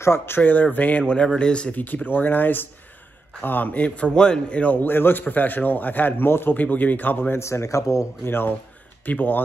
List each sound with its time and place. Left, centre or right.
0.0 s speech: left
0.4 s a man's voice: left
1.8 s a man's voice: left
7.4 s speech: left
8.3 s a man's voice: left